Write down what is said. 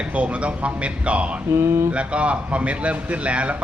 โฟมเราต้องเพาะเม็ดก่อน แล้วก็พอเม็ดเริ่มขึ้นแล้วแล้ว